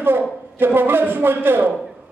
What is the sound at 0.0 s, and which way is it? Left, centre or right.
A man's voice, right.